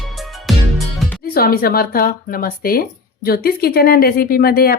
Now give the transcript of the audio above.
Shri Swami Samarth. Namaste. Jyotish kitchen and रेसिपीमध्ये.